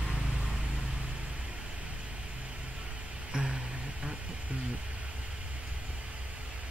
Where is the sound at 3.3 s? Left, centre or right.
Right.